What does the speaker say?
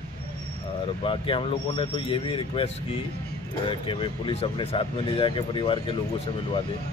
और बाकी हम लोगों ने तो ये भी रिक्वेस्ट की कि भाई पुलिस अपने साथ में ले जाके परिवार के लोगों से मिलवा दे।